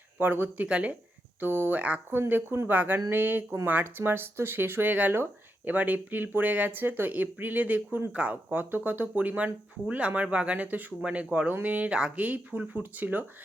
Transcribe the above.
পরবর্তীকালে। তো এখন দেখুন বাগানে মার্চ মাস তো শেষ হয়ে গেল, এবার এপ্রিল পড়ে গেছে। তো এপ্রিলে দেখুন কত কত পরিমাণ ফুল আমার বাগানে তো মানে গরমের আগেই ফুল ফুটছিল।